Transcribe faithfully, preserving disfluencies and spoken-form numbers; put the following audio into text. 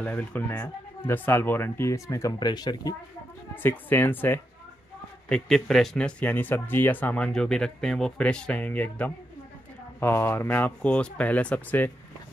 है, बिल्कुल नया, दस साल वारंटी है इसमें कंप्रेसर की। सिक्स सेंस है, एक्टिव फ्रेशनेस, यानी सब्जी या सामान जो भी रखते हैं वो फ्रेश रहेंगे एकदम। और मैं आपको पहले सबसे।